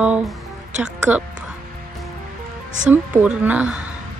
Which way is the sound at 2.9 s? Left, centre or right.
Centre.